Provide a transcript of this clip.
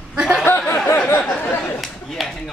Yeah, hang